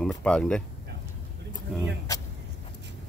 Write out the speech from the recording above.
ແມັດປາຍເດ້.